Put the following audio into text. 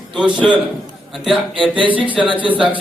तो क्षण आणि त्या ऐतिहासिक क्षणाचे साक्ष.